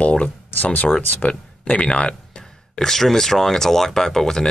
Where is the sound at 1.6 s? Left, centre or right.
Left.